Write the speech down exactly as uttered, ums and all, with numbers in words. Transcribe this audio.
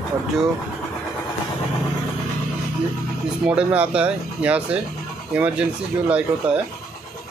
और जो इस मॉडल में आता है, यहाँ से इमरजेंसी जो लाइट होता है।